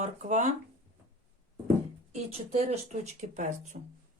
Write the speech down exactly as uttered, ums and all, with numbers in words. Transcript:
Морква і чотири штучки перцю.